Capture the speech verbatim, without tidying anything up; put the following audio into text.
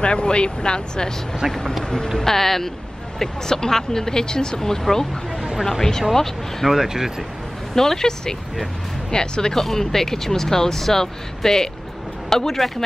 Whatever way you pronounce it. Um, the, something happened in the kitchen, something was broke. We're not really sure what. No electricity. No electricity? Yeah. Yeah, so they couldn't, the kitchen was closed. So they, I would recommend.